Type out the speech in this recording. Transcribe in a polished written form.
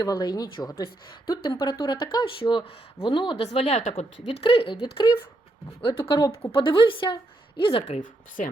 І нічого. Тобто тут температура така, що воно дозволяє так от відкрив цю коробку, подивився і закрив. Все.